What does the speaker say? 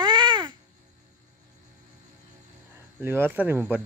Liwatan nimo ba?